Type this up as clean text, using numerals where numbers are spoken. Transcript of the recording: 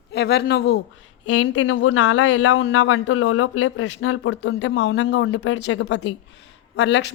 ఎవరు నువ్వు? ఏంటి నువ్వు నాలా ఎలా ఉన్నావంటూ లోలోపలే ప్రశ్నలు పుడుతుంటే మౌనంగా ఉండిపోయాడు జగపతి. వరలక్ష్మి.